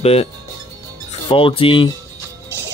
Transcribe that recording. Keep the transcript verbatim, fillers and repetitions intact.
Bit. It's faulty.